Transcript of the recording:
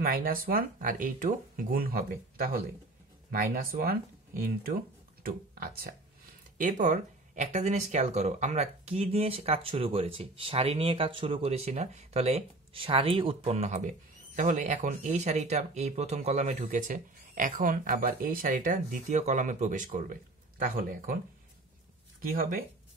-1 আর এই 2 গুণ হবে, তাহলে -1 ইন্টু 2। আচ্ছা, এরপর একটা জিনিস খেয়াল করো, আমরা কি নিয়ে কাজ শুরু করেছি? সারি নিয়ে কাজ শুরু করেছি না? তাহলে সারি উৎপন্ন হবে। তাহলে এখন এই সারিটা এই প্রথম কলামে ঢুকেছে, এখন আবার এই সারিটা দ্বিতীয় কলামে প্রবেশ করবে। তাহলে এখন কি হবে?